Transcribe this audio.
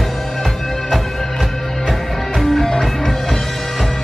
(no speech)